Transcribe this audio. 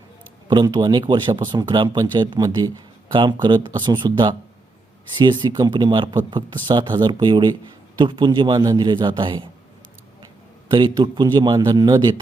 परंतु अनेक वर्षापासून ग्रामपंचायतमध्ये काम करत असूनसुद्धा CSC कंपनीमार्फत फक्त 7,000 रुपये एवढे तुटपुंजे मानधन दिले जात आहे. तरी तुटपुंजे मानधन न देता.